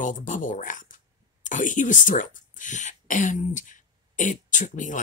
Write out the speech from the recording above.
All the bubble wrap. Oh, he was thrilled. And it took me like